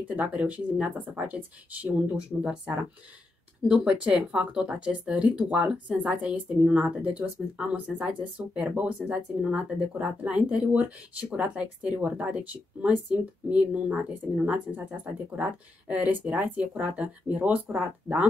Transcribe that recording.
Dacă reușiți dimineața să faceți și un duș, nu doar seara. După ce fac tot acest ritual, senzația este minunată. Deci eu am o senzație superbă, o senzație minunată de curat la interior și curat la exterior, da? Deci mă simt minunat, este minunat senzația asta de curat, respirație curată, miros curat, da?